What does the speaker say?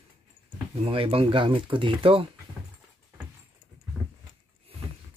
Yung mga ibang gamit ko dito.